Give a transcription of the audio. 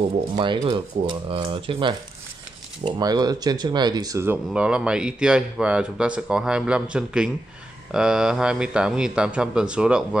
Của bộ máy của chiếc này. Bộ máy trên chiếc này thì sử dụng đó là máy ETA và chúng ta sẽ có 25 chân kính, 28.800 tần số động.